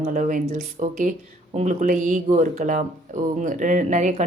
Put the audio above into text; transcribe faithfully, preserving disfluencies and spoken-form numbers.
Love Angeles. Okay, உங்களுக்குள்ளே ego இருக்கலாம், உங்கள் நிறைய.